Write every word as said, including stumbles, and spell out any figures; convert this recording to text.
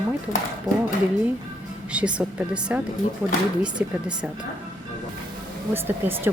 По дві шістсот п'ятдесят і по дві двісті п'ятдесят. Ось таке.